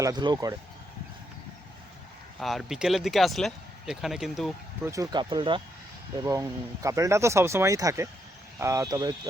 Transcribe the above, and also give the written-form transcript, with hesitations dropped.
খেলাধুলোও করে। আর বিকেলের দিকে আসলে এখানে কিন্তু প্রচুর কাপলরা, এবং কাপলরা তো সবসময়ই থাকে, তবে।